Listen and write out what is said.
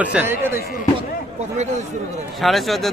করছেন? 14.5।